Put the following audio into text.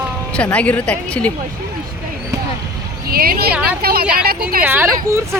ಚೆನ್ನಾಗಿರುತ್ತೆ ಆ್ಯಕ್ಚುಲಿ. ಯಾರು ಕೂರ್ಸ.